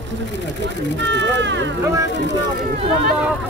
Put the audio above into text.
들어가야 됩니다.